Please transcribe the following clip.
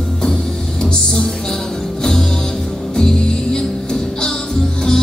So far apart from being.